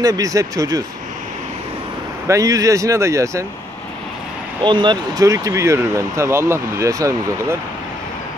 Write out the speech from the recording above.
Biz hep çocuğuz. Ben 100 yaşına da gelsem onlar çocuk gibi görür beni. Tabi Allah bilir, yaşar mıyız o kadar.